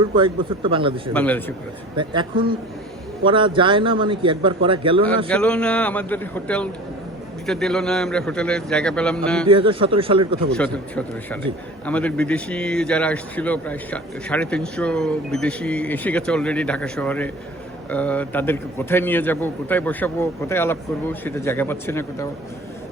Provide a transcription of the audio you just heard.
কয়েক বছর তো বাংলাদেশে বাংলাদেশে করেছে। তা এখন করা যায় না মানে কি একবার করা গেল না? গেল না, আমাদের হোটেল দিতে দিল না, আমরা হোটেলের জায়গা পেলাম না। 2017 সালের কথা বলছি। 17 সালে আমাদের বিদেশি যারা আসছিল, প্রায় 350 বিদেশি এসে গেছে অলরেডি ঢাকা শহরে। তাদেরকে কোথায় নিয়ে যাব, কোথায় বসাবো, কোথায় আলাপ করব, সেটা জায়গা পাচ্ছে না কোথাও।